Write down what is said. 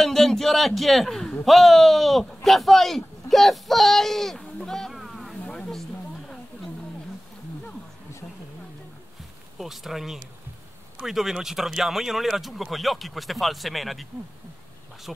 Pendenti orecchie! Oh! Che fai? Che fai? Oh straniero, qui dove noi ci troviamo io non le raggiungo con gli occhi queste false Menadi. Ma